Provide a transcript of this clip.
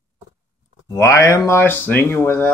Why am I singing without?